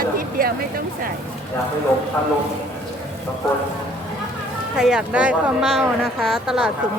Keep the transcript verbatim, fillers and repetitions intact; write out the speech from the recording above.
อาทิตย์เดียวไม่ต้องใส่ อยากไปหลงอารมณ์ บางคน ใครอยากได้ข้าวเม่านะคะ ตลาดสูง